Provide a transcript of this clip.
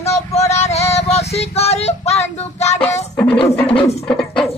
ପଡ଼ାରେ ବସି କରି ପାନ ଦୁକାନେ।